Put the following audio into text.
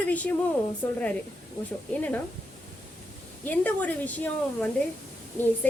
விஷயமும் சொல்றாரு ஓஷோ. என்னன்னா, எந்த ஒரு விஷயம் வந்து நீ